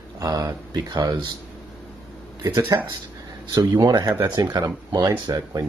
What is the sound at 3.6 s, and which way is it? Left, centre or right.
Speech, right.